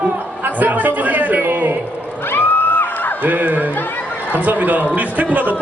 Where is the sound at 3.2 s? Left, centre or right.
Right.